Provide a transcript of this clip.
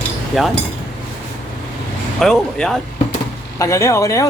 Yan. Ayo, yan. Tagal na yun, okay na yun.